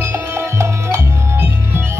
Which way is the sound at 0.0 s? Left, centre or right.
Right.